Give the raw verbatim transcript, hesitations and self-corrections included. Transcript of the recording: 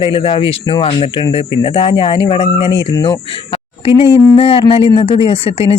ഇതാ വിഷ്ണു വന്നിട്ടുണ്ട്. പിന്നെ ഇതാ ഞാനിവിടെ ഇങ്ങനെ ഇരുന്നു. പിന്നെ ഇന്ന് പറഞ്ഞാൽ ഇന്നത്തെ ദിവസത്തിന്.